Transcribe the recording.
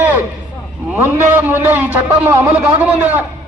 ముందే ఈ చట్టం అమలు కాకముందే.